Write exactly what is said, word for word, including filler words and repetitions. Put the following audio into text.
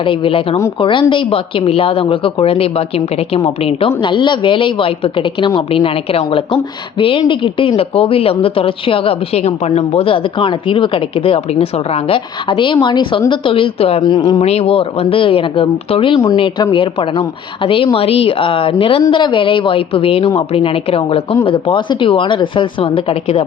தடை விலகணும், குழந்தை பாக்கியம் இல்லாதவங்களுக்கு குழந்தை பாக்கியம் கிடைக்கும் அப்படின்ட்டும், நல்ல வேலை வாய்ப்பு கிடைக்கணும் அப்படின்னு நினைக்கிறவங்களுக்கும் வேண்டிக்கிட்டு இந்த கோவிலில் வந்து தொடர்ச்சியாக அபிஷேகம் பண்ணும்போது அதுக்கான தீர்வு கிடைக்குது அப்படின்னு சொல்கிறாங்க. அதே மாதிரி சொந்த தொழில் முனைவோர் வந்து எனக்கு தொழில் முன்னேற்றம் ஏற்படணும், அதே மாதிரி நிரந்தர வேலை வாய்ப்பு வேணும் அப்படின்னு நினைக்கிறவங்களுக்கும் இது பாசிட்டிவான ரிசல்ட்ஸ் வந்து கிடைக்குது.